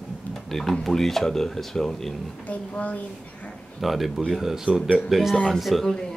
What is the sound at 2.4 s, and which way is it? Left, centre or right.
Speech, left.